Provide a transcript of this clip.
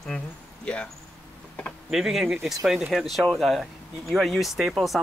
Yeah. Maybe you can explain to him, show you use staples.